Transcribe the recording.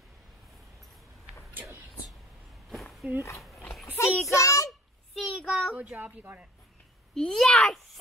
Seagull. Seagull. Good job, you got it. Yes!